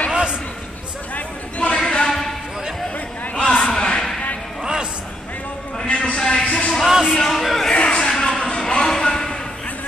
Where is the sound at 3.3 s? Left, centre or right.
Left.